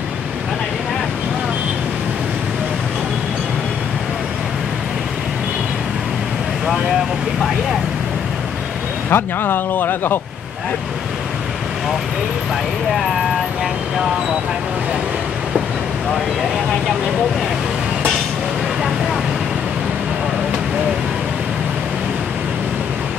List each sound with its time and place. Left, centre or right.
9.1 s speech: left